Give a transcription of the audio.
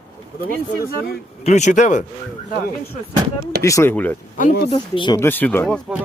Він сів за руль? Ключ у тебе? Да, він що, сів за руль? Пішли гулять. А ну подожди. Все, до свидания.